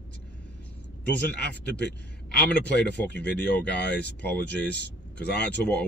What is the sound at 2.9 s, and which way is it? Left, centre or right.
Speech, centre.